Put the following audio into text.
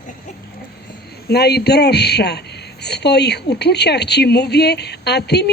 Najdroższa, w swoich uczuciach ci mówię, a ty mi.